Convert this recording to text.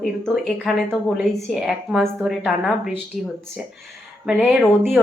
কিন্তু এখানে তো বলেইছি এক মাস ধরে টানা বৃষ্টি হচ্ছে, মানে রোদই।